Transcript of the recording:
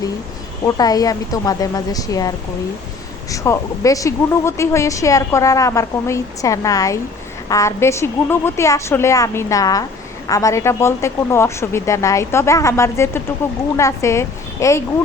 ওটাই আমি তোমাদের মাঝে শেয়ার করি। বেশি গুণবতী হয়ে শেয়ার করার আমার কোনো ইচ্ছা নাই, আর বেশি গুণবতী আসলে আমি না, আমার এটা বলতে কোনো অসুবিধা নাই। তবে আমার যেতটুকু গুণ আছে এই গুণ।